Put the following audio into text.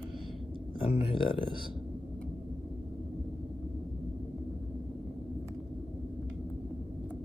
I don't know who that is.